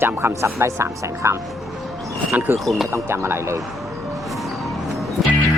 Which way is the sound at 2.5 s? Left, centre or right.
Centre.